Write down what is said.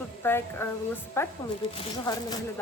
Тут так як велосипедками йдуть, дуже гарно виглядає.